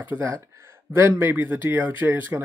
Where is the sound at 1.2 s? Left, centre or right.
Right.